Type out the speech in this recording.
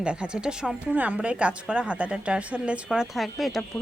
দেখাচ্ছি। এটা সম্পূর্ণ আমরাই কাজ করা, হাতাটা টার্সাল লেস করা থাকবে। এটা পুরো।